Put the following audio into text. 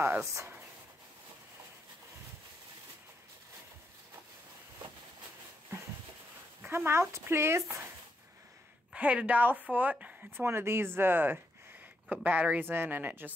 Come out, please. Paid $1 for it. It's one of these, put batteries in and it just